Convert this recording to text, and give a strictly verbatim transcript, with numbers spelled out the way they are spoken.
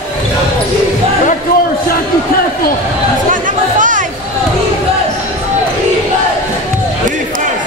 Back door, Shaq, be careful. He's got number five. Defense.